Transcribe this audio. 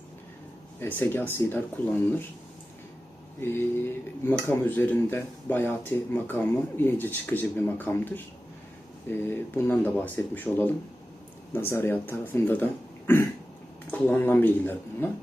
Segâhsiler kullanılır. Makam üzerinde Bayati makamı inici çıkıcı bir makamdır. Bundan da bahsetmiş olalım. Nazariyat tarafında da kullanılan bilgiler bunlar.